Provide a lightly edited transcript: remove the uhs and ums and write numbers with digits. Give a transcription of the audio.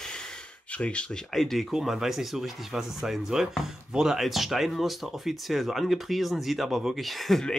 Schrägstrich Eideko, man weiß nicht so richtig, was es sein soll. Wurde als Steinmuster offiziell so angepriesen, sieht aber wirklich in